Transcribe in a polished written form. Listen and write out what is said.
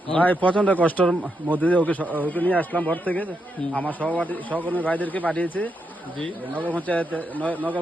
ভাই প্রচন্ড কষ্টের মধ্যে দিয়ে ওকে নিয়ে আসলাম ঘর থেকে। আমার সহকর্মী ভাইদেরকে পাঠিয়েছি নগর পঞ্চায়েত। নগর।